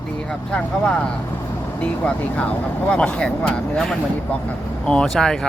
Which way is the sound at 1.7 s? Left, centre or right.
Left.